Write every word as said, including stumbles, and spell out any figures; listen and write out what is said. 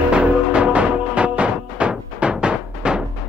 (no speech)